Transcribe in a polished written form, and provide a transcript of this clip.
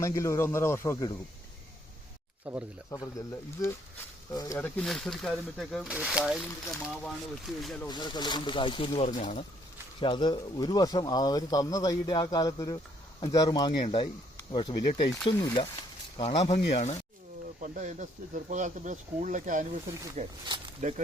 ആണെങ്കിൽ ഒരു 1.5 വർഷമൊക്കെ എടുക്കും. സബർജില്ല. സബർജല്ല. ഇത് ഇടയ്ക്ക് നഴ്സറിക്കാരും മറ്റൊക്കെ തായ്ലൻഡിന്റെ മാവാണ് വെച്ച് കഴിഞ്ഞാൽ 1.5 കൊല്ലം കൊണ്ട് കായ്ക്കുമെന്ന് പറഞ്ഞാണ്. പക്ഷെ അത് ഒരു വർഷം അവർ തന്ന തൈയുടെ ആ കാലത്തൊരു 5-6 മാങ്ങയുണ്ടായി. പക്ഷെ വലിയ ടേസ്റ്റൊന്നുമില്ല, കാണാൻ ഭംഗിയാണ്. പണ്ട് എന്റെ ചെറുപ്പകാലത്ത് സ്കൂളിലൊക്കെ ആനിവേഴ്സറിക്കൊക്കെ.